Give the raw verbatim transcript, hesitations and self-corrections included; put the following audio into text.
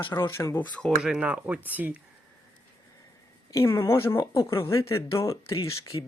Розчин був схожий на оці. І ми можемо округлити до трішки.